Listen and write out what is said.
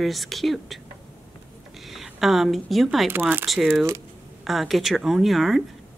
Is cute. You might want to get your own yarn.